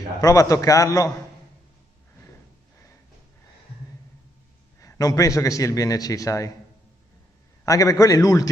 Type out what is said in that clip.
Prova a toccarlo. Non penso che sia il BNC, sai. Anche perché quello è l'ultimo.